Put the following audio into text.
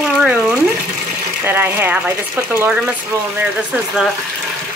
Rune that I have. I just put the Lord Misrule in there. This is the